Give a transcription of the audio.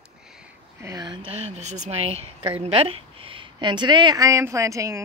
And this is my garden bed. And today I am planting